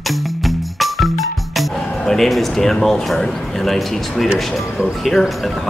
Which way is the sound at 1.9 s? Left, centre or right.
Centre.